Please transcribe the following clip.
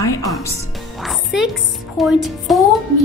IOPS. 6.4.